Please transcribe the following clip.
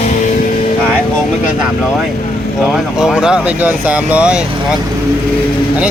ขายองค์ไม่เกิน300 100 200 องค์ละไม่เกิน300อ๋อ อันนี้